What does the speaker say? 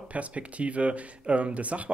Perspektive des Sachverhalts.